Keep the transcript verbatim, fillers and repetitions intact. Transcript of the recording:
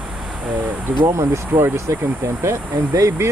Uh, the Roman destroyed the second temple, and they built.